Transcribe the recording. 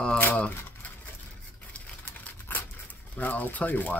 Well, I'll tell you why.